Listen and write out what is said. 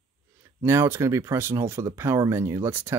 Now it's going to be press and hold for the power menu. Let's test.